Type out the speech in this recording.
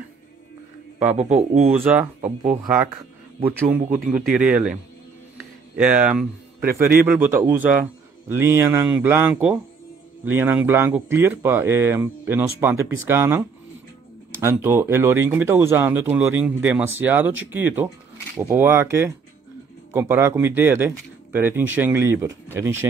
Pa bo por usa, pa bo por hak bo chumbo ku tin ku tir'ele. Preferibel bo ta usa liñanan blanco, liñanan blanco clear pa e no spanta e piscanan. Anto e lorin ku mi ta usando ta un lorin demasiado chikito. Bo por wak compara ku mi dede, pero e tin 100 liber. E tin 100.